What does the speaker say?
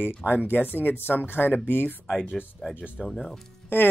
I'm guessing it's some kind of beef. I just don't know.